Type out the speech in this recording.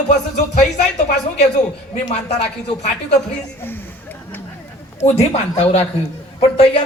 પછી જો થઈ જાય તો પાછું કહેજો, મેં માનતા રાખી, જો ફાટ્યું કે ફ્રીજ ઊંધી માનતાઓ રાખ, પણ તૈયાર.